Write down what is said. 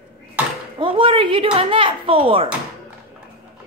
Well, what are you doing that for?